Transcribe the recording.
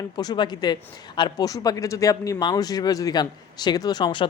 পশু পাখিতে, আর পশু পাখিটা যদি আপনি মানুষ হিসেবে যদি খান, সেক্ষেত্রে তো সমস্যা।